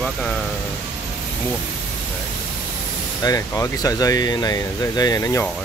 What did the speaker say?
Bác mua. Đấy. Đây này, có cái sợi dây này, sợi dây này nó nhỏ.